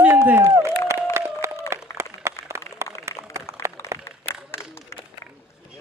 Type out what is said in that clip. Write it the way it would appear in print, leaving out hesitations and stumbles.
Аплодисменты.